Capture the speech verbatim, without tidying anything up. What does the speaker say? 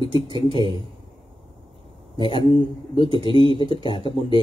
Bí tích thánh thể. Ngài ăn bữa tiệc ly với tất cả các môn đệ.